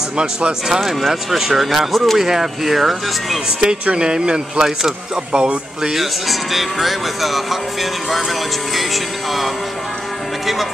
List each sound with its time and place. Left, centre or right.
0.2 s speech: right
0.7 s speech: centre
2.1 s speech: centre
3.6 s speech: right
5.9 s speech: centre